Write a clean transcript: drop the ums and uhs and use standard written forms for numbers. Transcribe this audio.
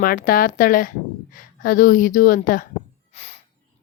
ಮಾಡ್ತಾ ಇರ್ತಾಳೆ, ಅದು ಇದು ಅಂತ.